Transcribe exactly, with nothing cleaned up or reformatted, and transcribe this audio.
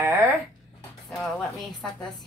So let me set this.